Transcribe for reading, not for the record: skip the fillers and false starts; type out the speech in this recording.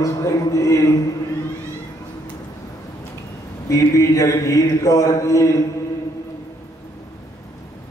Singh ji, Bibi Jagjit Kaur ji.